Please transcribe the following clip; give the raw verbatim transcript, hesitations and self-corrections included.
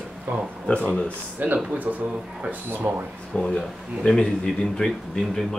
Oh, Just on the Then the pool is also quite small. Small, right? Small, yeah. Mm. That means he, he didn't drink didn't drink much.